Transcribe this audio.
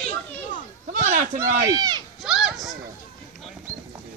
Come on, Athenry!